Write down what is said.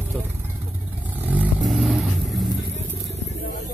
Tuh.